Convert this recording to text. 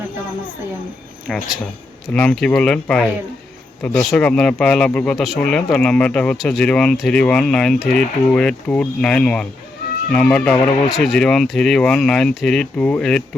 একটা মানুষ চাই আমি। আচ্ছা, তো নাম কি বললেন? পায়েল। তো দর্শক, আপনারা পায়েল আপুর কথা শুনলেন। তার নাম্বারটা হচ্ছে 01319328291। নাম্বারটা আবারও বলছি, 013193282।